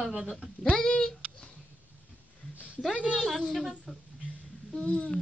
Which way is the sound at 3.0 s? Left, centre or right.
Right.